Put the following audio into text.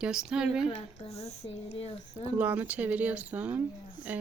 Göster bir. Kulaklarını çeviriyorsun. Kulağını çeviriyorsun.